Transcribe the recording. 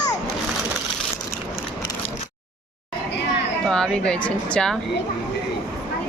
તો આવી ગઈ છે ચા.